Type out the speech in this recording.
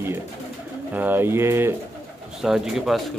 है। ये उस्ताद जी के पास।